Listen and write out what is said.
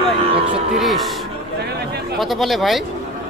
130। কত বলে ভাই?